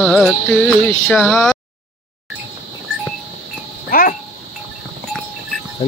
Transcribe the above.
Shah.